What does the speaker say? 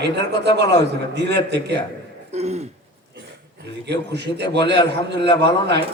এটার কথা বলা হয়েছে না, দিলের থেকে। যদি কেউ খুশিতে বলে আলহামদুলিল্লাহ ভালো নাই।